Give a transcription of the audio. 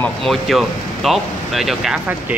Một môi trường tốt để cho cá phát triển.